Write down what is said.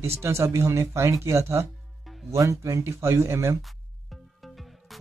Distance अभी हमने find किया था 125 mm।